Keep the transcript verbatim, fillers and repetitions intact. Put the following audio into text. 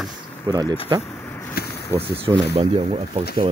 Mpona l'État, concession na bandi yango à partir.